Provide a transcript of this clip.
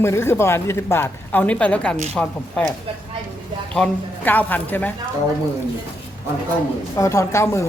หมื่นก็คือประมาณ 20 บาท เอานี้ไปแล้วกันทอนผม8ทอน9,000ใช่ไหม 90,000ออน90,000 เออทอน90,000